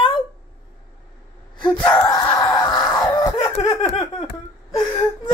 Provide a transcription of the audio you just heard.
No!